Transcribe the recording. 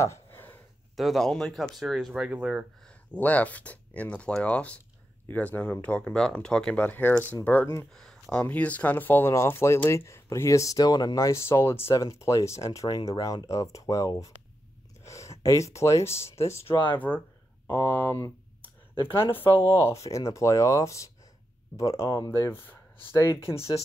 They're the only Cup Series regular left in the playoffs. You guys know who I'm talking about. I'm talking about Harrison Burton. He's kind of fallen off lately, but he is still in a nice solid 7th place entering the round of 12. 8th place, this driver, they've kind of fell off in the playoffs, but they've stayed consistent.